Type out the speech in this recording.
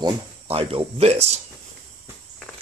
I built this.